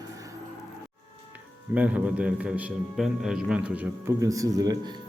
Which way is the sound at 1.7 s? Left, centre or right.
Centre.